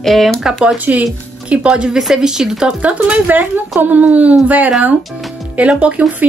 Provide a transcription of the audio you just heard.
É um capote que pode ser vestido tanto no inverno como no verão. Ele é um pouquinho fino.